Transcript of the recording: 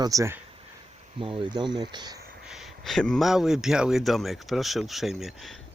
Drodze mały domek. Mały biały domek, proszę uprzejmie.